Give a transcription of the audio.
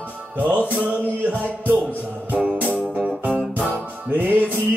Dass wir heit da sind. Nicht.